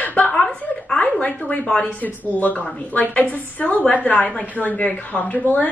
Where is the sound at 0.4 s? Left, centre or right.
Centre.